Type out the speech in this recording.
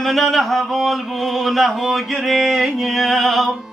Min ne heval bû ne hogirê.